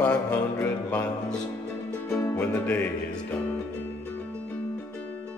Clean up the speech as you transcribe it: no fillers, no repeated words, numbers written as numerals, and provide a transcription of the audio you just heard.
500 miles when the day is done.